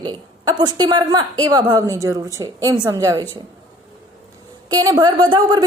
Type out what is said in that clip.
આ પુષ્ટિ માર્ગમાં એવા ભાવની જરૂર છે એમ સમજાવે છે કે એને ભર બધા ઉપર.